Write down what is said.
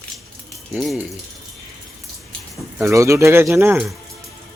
রোদ উঠে গেছে না।